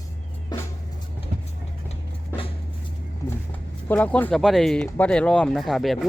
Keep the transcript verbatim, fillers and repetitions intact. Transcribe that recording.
อืมผู้ลางคนก็บ่ได้บ่ได้ล้อมนะคะแบบอยู่